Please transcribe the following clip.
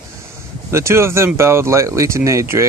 The two of them bowed lightly to Nedre